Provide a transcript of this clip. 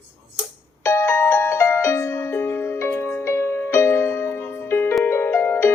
(no speech)